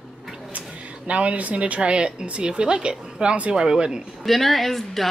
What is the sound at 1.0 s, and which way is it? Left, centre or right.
A woman's voice, right.